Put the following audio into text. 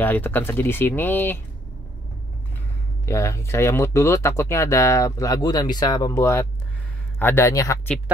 Ya, ditekan saja di sini. Ya, saya mute dulu, takutnya ada lagu dan bisa membuat adanya hak cipta.